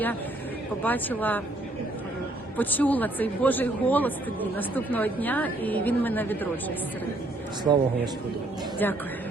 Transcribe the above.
Я побачила, почула цей Божий голос тоді наступного дня, і він мене відроджує зсередини. Слава Господу! Дякую.